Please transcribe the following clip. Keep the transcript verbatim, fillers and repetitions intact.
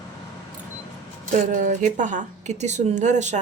तर हे पहा किती सुंदर अशा.